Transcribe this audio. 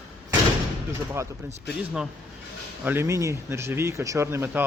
Дуже багато, в принципі, різного. Алюміній, нержавійка, чорний метал.